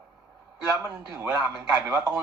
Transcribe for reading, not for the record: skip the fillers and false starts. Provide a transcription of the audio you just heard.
แล้วมันถึงเวลามันกลายเป็นว่าต้อง